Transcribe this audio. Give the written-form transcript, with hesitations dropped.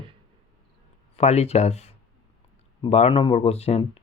পালি চাষ। 12 নম্বর কোশ্চেন।